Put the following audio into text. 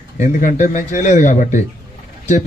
ఎందుకంటే మేము చేయలేదు కాబట్టి.